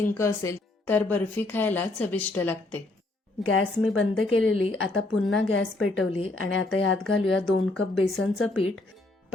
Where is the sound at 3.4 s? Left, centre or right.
Left.